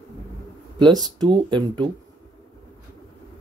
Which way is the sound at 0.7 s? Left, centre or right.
Centre.